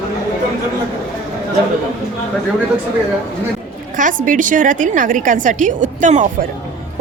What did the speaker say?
खास बीड शहरातील नागरिकांसाठी उत्तम ऑफर.